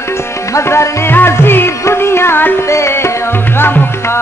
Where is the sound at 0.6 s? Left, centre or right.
Left.